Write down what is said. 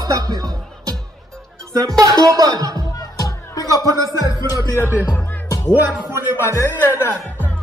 Stop it. Say bad woman. Pick up on yourself, you know, baby. One funny man, you hear that?